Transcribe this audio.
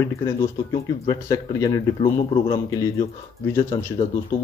करें दोस्तों, क्योंकि वेट सेक्टर यानी डिप्लोमा प्रोग्राम के लिए जो वीज़ा चांसेस है दोस्तों।